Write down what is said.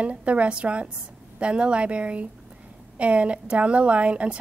The restaurants, then the library, and down the line until